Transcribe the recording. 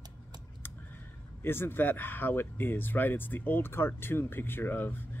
Isn't that how it is, right? It's the old cartoon picture of